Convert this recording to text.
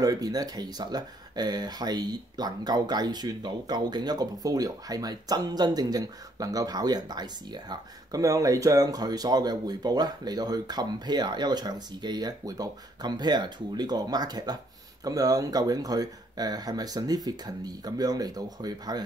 裏邊咧，其實咧係能夠計算到究竟一個 portfolio 係咪真真正正能夠跑贏大市嘅嚇。咁樣你將佢所有嘅回報咧嚟到去 compare 一個長時期嘅回報，compare to 呢個 market 啦。咁樣究竟佢係咪 significantly 咁樣嚟到去跑贏？